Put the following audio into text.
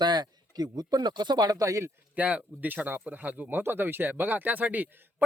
आहे की उत्पन्न कसं वाढवता येईल, त्या उद्देशानं आपण हा जो महत्त्वाचा विषय आहे बघा, त्यासाठी.